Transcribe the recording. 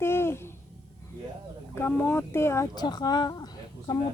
Kamote at saka kamote.